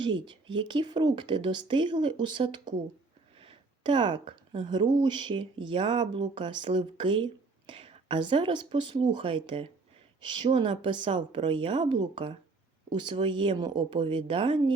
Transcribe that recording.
Скажіть, які фрукти достигли у садку? Так, груші, яблука, сливки. А зараз послухайте, що написав про яблука у своєму оповіданні.